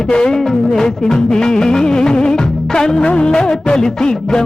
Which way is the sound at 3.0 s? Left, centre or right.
Left.